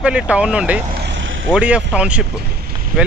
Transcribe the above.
పెల్లి town నుండి ODF township.